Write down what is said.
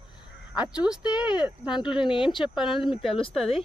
అది చూస్తే దాంట్లో నేను ఏం చెప్పాను అనేది మీకు తెలుస్తుంది.